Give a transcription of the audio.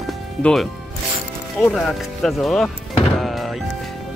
どうよ。おら、食ったぞ。はーい。